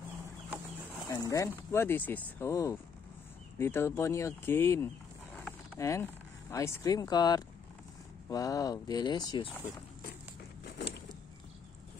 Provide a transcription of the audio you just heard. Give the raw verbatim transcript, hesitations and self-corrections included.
And then what is this? Oh, Little Pony again. And ice cream cart. Wow, delicious food.